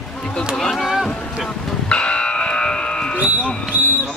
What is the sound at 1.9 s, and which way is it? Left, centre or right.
Buzzer, left.